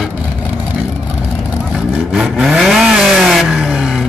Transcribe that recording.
(no speech)